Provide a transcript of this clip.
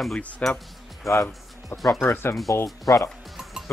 Assembly step to have a proper assembled product.